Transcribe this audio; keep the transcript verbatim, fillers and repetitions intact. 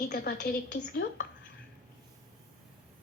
গীতা পাঠের একটি শ্লোক।